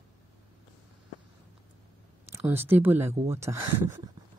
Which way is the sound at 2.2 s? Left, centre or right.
Centre.